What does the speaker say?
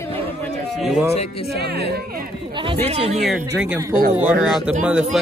You want? Check this out, man. Bitch in here drinking pool water out the motherfucking.